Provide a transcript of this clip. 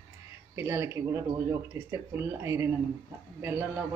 పిల్లలకి కూడా రోజు ఒకటి ఇస్తే ఫుల్ ఐరన్ అనమాట. బెల్లంలో.